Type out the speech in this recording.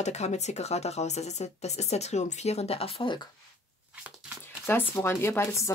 Kam jetzt hier gerade raus. Das ist der triumphierende Erfolg. Das, woran ihr beide zusammen